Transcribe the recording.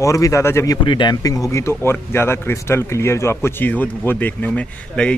और भी ज़्यादा जब ये पूरी डैम्पिंग होगी तो और ज़्यादा क्रिस्टल क्लियर जो आपको चीज़ वो देखने में लगेगी।